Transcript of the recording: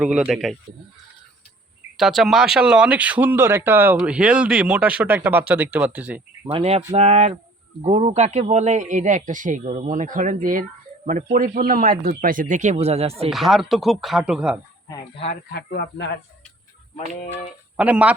গরুগুলো দেখাই। চাচা মাশাআল্লাহ অনেক সুন্দর একটা হেলদি মোটা সোটা একটা বাচ্চা দেখতে পাচ্ছি। মানে আপনার গরু কাকে বলে, এটা একটা সেই গরু, মনে করেন যে এর মানে পরিপূর্ণ মায়ের দুধ পাইছে দেখে বোঝা যাচ্ছে এটা। ঘাড় তো খুব খাটো ঘাড়। হ্যাঁ, ঘাড় খাটো আপনার মানে মানে।